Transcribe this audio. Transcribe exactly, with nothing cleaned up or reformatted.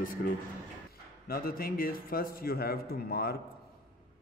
This group. Now the thing is, first you have to mark.